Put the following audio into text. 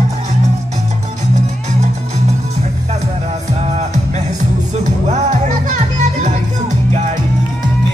झटका जरा सा महसूस हुआ है, लाइफ की गाड़ी।